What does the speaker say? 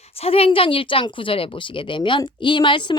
사도행전 1장 9절에 보시게 되면 이 말씀을